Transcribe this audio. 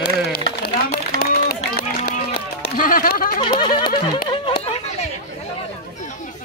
Salamat po sa inyo.